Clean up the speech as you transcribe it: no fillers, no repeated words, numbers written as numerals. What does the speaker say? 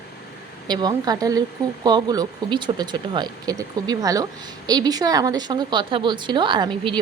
এবং কাঁঠালের কগুলো খুবই ছোট ছোট হয়, খেতে খুবই ভালো। এই বিষয়ে আমাদের সঙ্গে কথা বলছিল আর আমি ভিডিও।